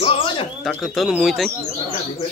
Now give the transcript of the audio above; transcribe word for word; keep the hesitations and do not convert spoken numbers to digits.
Tá cantando muito, hein?